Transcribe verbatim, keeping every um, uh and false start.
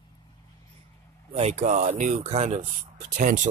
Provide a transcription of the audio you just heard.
Like, uh, new kind of potential.